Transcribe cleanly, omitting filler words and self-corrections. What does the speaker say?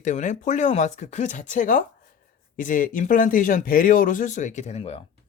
때문에 폴리머 마스크 그 자체가 이제 implantation barrier로 쓸 수가 있게 되는 거예요.